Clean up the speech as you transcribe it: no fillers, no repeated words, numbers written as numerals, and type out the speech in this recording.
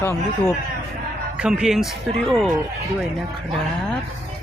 ช่อง YouTube คำเพียงสตูดิโอด้วยนะครับ